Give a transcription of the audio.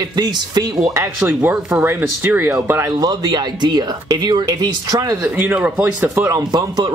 If these feet will actually work for Rey Mysterio, but I love the idea. If he's trying to, you know, replace the foot on Bumfoot